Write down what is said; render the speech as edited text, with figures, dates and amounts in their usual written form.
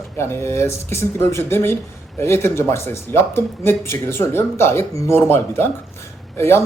Yani kesinlikle böyle bir şey demeyin. Yeterince maç sayısı yaptım. Net bir şekilde söylüyorum. Gayet normal bir dunk. Yanlış.